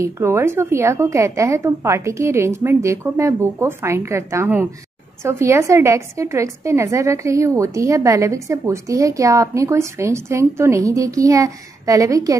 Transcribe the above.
Clover Sophia को कहता है तुम पार्टी की अरेंजमेंट देखो, मैं बू को फाइंड करता हूँ। सोफिया सर डेक्स के ट्रिक्स पे नज़र रख रही होती है। बेलेविक से पूछती है क्या आपने कोई स्ट्रेंज थिंग तो नहीं देखी है। बेलेविक कहता